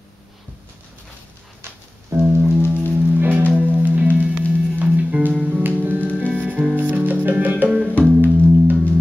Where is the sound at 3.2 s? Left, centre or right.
Right.